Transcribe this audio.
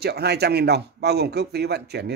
200.000 đồng, bao gồm cước phí vận chuyển đến.